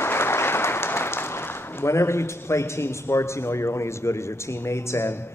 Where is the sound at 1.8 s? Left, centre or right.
Left.